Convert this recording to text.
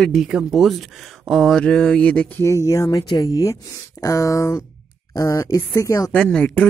Decomposed. और ये देखिए, ये हमें चाहिए। इससे क्या होता है, नाइट्रो।